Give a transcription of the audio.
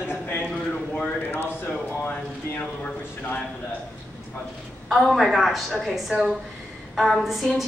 It's a fan-voted award, and also on being able to work with Shania for that project. Oh my gosh. Okay, so the CNT.